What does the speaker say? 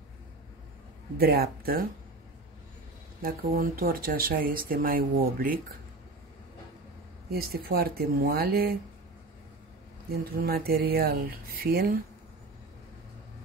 Dreaptă. Dacă o întorci așa este mai oblic. Este foarte moale, dintr-un material fin.